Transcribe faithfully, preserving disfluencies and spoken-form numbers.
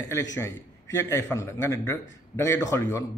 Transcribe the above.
Élection yi fii ak ay fan la, nga ne da da ngay doxal yoon.